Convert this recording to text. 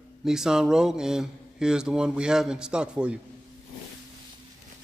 Nissan Rogue, and here's the one we have in stock for you.